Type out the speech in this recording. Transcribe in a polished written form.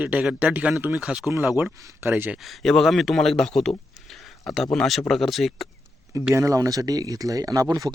त्या ठिकाणी तुम्ही खास करून लागवड करायची आहे. हे बघा, मी तुम्हाला एक दाखवतो. आता आपण अशा प्रकारचं एक बियाणं लावण्यासाठी घेतलं आहे आणि आपण फक्त.